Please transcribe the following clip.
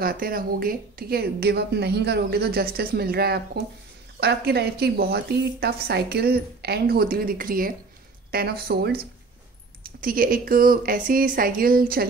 लगाते रहोगे, ठीक है, गिव अप नहीं करोगे तो जस्टिस मिल रहा है आपको। और आपकी लाइफ की एक बहुत ही tough cycle and होती हुई दिख रही है, 10 ऑफ सोर्ड्स, ठीक है। एक ऐसी साइकिल चली।